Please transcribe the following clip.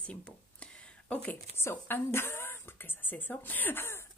Simple. Okay, so, and because I say so.